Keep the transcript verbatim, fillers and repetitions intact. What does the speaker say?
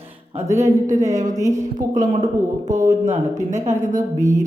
അത് കഴിഞ്ഞിട്ട് രേവതി പൂക്കളം കൊണ്ട് പോ പോരുന്നതാണ്. പിന്നെ കാണിക്കുന്നത്.